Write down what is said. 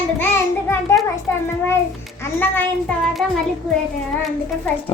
ఎందుకంటే ఫస్ట్ అన్నం అయిన తర్వాత మళ్ళీ కూర అవుతుంది కదా, అందుకని ఫస్ట్.